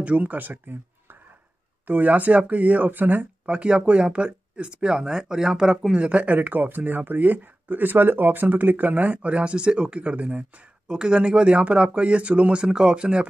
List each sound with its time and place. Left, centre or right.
0.0 s speech: right
0.4 s speech: right
1.9 s speech: right
3.4 s speech: right
5.9 s speech: right
10.9 s speech: right